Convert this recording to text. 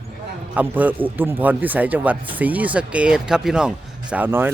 อำเภออุทุมพรพิสัยจังหวัดศรีสะเกษครับพี่น้อง สาวน้อย